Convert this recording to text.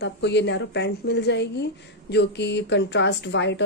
आपको ये narrow pant मिल जाएगी जो कि कंट्रास्ट वाइट।